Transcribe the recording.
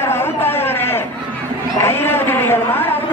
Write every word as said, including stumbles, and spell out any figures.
Out ஆகிறனே. கையில வச்சுக்கிறீங்க. மாடு.